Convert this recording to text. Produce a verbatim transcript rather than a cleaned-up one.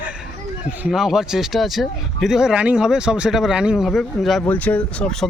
না হওয়ার চেষ্টা আছে। যদি হয় রানিং হবে, সব সেটা রানিং হবে, যা বলছে সব।